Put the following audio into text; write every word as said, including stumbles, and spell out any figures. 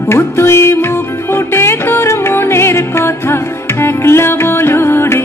ও তুই মুখ ফুটে তোর মনের কথা একলা বলো রে।